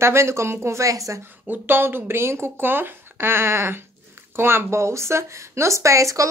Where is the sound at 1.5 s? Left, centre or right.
Right.